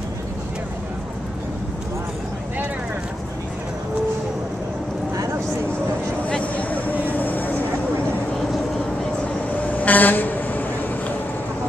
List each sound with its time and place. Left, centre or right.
6.2 s vehicle: left
9.6 s vehicle: left